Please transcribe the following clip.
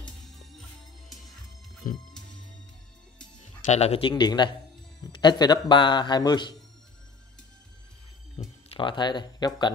Đây là cái chiến điện đây, SW320. Các bạn thấy đây, góc cạnh.